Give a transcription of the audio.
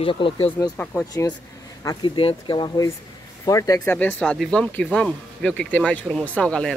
Já coloquei os meus pacotinhos aqui dentro, que é o arroz Fortex abençoado. E vamos que vamos ver o que que tem mais de promoção, galera.